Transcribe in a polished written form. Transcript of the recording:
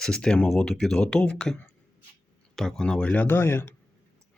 Система водопідготовки. Так вона виглядає.